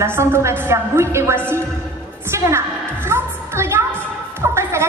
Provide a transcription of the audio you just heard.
La Centaurette Gargouille et voici Sirena. Frantz, regarde, on passe à la